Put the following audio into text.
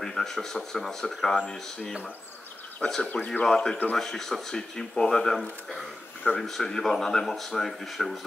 Naše srdce na setkání s ním. Ať se podívá teď do našich srdcí tím pohledem, kterým se díval na nemocné, když je uzdravil.